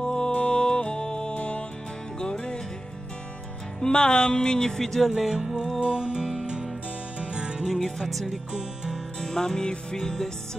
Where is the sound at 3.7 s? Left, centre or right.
Centre.